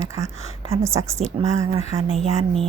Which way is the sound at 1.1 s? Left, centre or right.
Right.